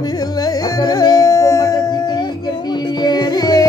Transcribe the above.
अकर में गोमट दिकरी कर दी रे।